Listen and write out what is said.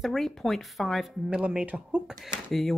3.5 millimeter hook. You